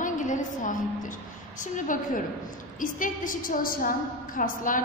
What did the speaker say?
Hangileri sahiptir? Şimdi bakıyorum. İstek dışı çalışan kaslar.